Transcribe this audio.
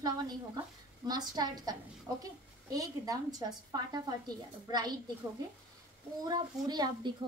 Flower नहीं होगा, mustard colour. Okay, एकदम जस्ट फाटाफाटी येलो, ब्राइट दिखोगे पूरा पूरी आप दिखोगे।